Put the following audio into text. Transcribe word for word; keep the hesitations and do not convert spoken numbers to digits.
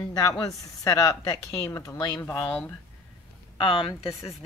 That was set up that came with the lame bulb. Um, this is